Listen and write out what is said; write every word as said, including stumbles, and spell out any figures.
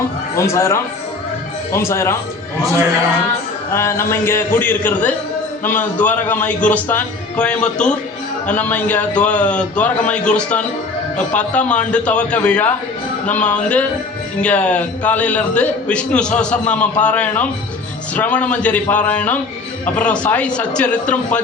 ஓம் சாய்ராம், ஓம் சாய்ராம். ஓம் சாய்ராம். ஆஹ் நம்ம இங்கே கூடியிருக்கிறது நம்ம துவாரகாமாய் குருஸ்தான், கோயம்புத்தூர். நம்ம இங்கே துவ துவாரகாமாய் குருஸ்தான் பத்தாம் ஆண்டு துவக்க விழா. நம்ம வந்து இங்கே காலையிலேருந்து விஷ்ணு சஹஸ்ரநாம பாராயணம், சிரவண மஞ்சரி பாராயணம், அப்புறம் சாய் சச்சரித்திரம்.